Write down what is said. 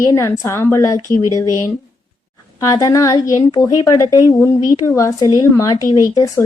நான் சாம்பலாக்கி விடுவேன். அதனால் என் புகைப்படத்தை உன் வீட்டு வாசலில் மாட்டி வைக்க.